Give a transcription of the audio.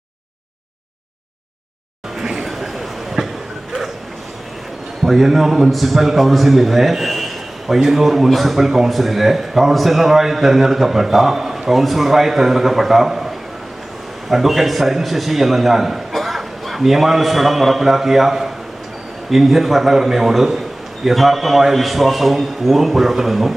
Payyanur municipal കൗൺസിലിലെ Payyanur municipal കൗൺസിലിലെ കൗൺസിലറായി തിരഞ്ഞെടുക്കപ്പെട്ട advocate Sarin Sasi എന്ന ഞാൻ നിയമാനുസരണം നടപ്പിലാക്കിയ ഇന്ത്യൻ ഭരണഘടനയോട് യഥാർത്ഥമായ വിശ്വാസവും കൂറും പുലർത്തുമെന്നും.